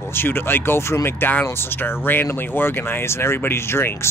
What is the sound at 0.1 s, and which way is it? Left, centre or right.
Speech, left.